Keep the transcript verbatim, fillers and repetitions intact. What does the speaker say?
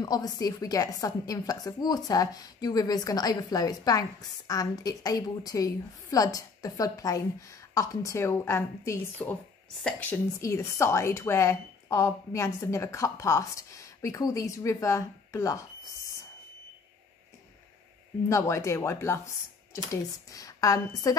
Obviously, if we get a sudden influx of water, your river is gonna overflow its banks and it's able to flood the floodplain up until um, these sort of sections either side where our meanders have never cut past. We call these river bluffs. No idea why bluffs, just is. Um, so